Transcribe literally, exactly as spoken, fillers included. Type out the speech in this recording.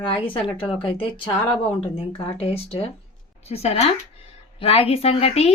రాగి సంగటిలోకి అయితే చాలా బాగుంటుంది ఇంకా టేస్ట్. చూసారా, రాగి సంగటి.